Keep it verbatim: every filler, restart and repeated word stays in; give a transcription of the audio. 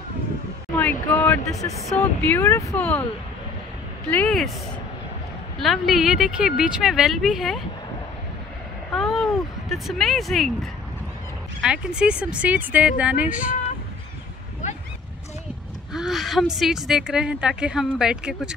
My God, this is so beautiful place, lovely. ये देखिए, बीच में वेल भी है। Oh, that's amazing. I can see some seats there, Danish. हम seats देख रहे हैं ताकि हम बैठ के कुछ।